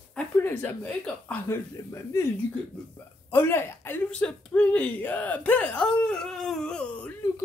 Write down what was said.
I put on some makeup. Oh, I look so pretty. Oh, look.